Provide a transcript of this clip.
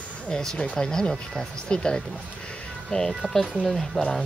白い貝の葉に置き換えさせていただいてます。形のね、バラン